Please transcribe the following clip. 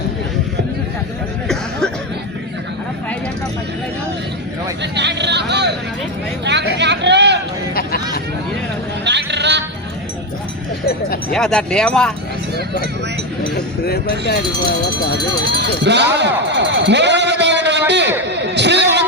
ఏ దాంట్లో ఏమా? మూడవ శ్రీ.